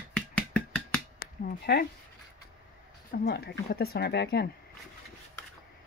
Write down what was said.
Okay. And look, I can put this one right back in.